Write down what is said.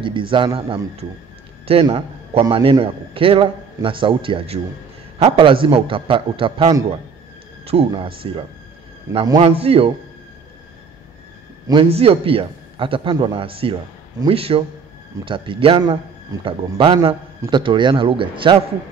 Kujibizana na mtu tena kwa maneno ya kukera na sauti ya juu. Hapa lazima utapandwa tu na hasira, na mwenzio pia atapandwa na hasira. Mwisho mtapigana, mtagombana, mtatoleana lugha chafu.